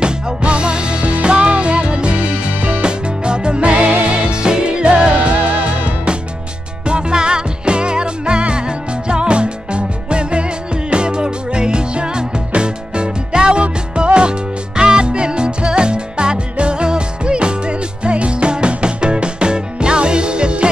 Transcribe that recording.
A woman is strong as a need of the man she loves. Once I had a mind to join women liberation. That was before I'd been touched by love's sweet sensation. Now if you